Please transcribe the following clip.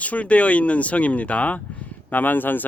출되어 있는 성입니다. 남한산성.